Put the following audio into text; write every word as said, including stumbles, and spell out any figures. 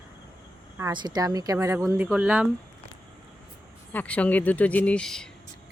আর সেটা আমি ক্যামেরা বন্দি করলাম। একসঙ্গে দুটো জিনিস।